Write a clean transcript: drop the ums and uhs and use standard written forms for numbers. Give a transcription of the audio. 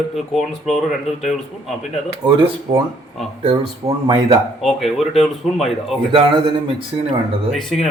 Corn flour 2 table spoon. പിന്നെ അത് 1 spoon table spoon മൈദ. Okay, 1 table spoon മൈദ. ഇതാണ് ഇതിന് മിക്സിങ്ങിന് വേണ്ടത്.